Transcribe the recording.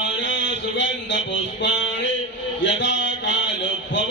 सुगंध पुष्पाणि यथा कालो।